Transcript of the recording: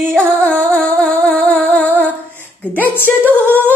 Gde će